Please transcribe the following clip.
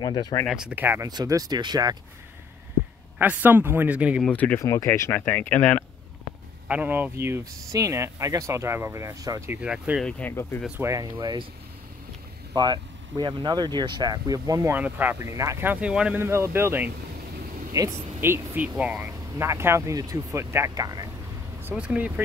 One that's right next to the cabin. So this deer shack at some point is going to get moved to a different location, I think. And then I don't know if you've seen it. I guess I'll drive over there and show it to you because I clearly can't go through this way anyways. But we have another deer shack. We have one more on the property, not counting the one in the middle of the building. It's 8 feet long, not counting the 2-foot deck on it. So it's going to be pretty